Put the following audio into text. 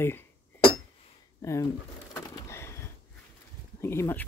I think he much